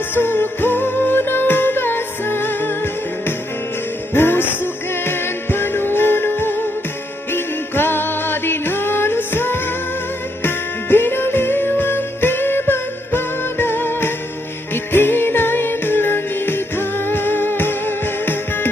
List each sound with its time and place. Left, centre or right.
0.1 s music: left